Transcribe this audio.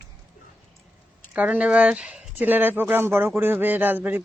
কারণ এবার চিলারায় প্রোগ্রাম বড় করি হবে, রাজবাড়ি।